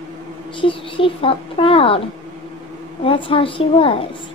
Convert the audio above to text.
She felt proud. That's how she was.